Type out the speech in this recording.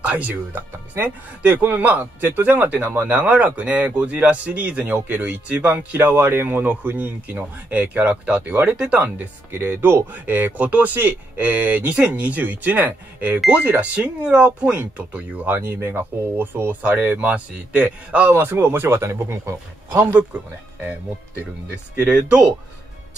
怪獣だったんですね。で、このまあ、ジェットジャガーっていうのはまあ長らくね、ゴジラシリーズにおける一番嫌われ者不人気の、キャラクターと言われてたんですけれど、今年、2021年、ゴジラシンギュラーポイントというアニメが放送されまして、まあすごい面白かったね。僕もこのファンブックもね、持ってるんですけれど、